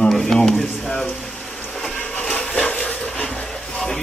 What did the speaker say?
Not a film. Just have.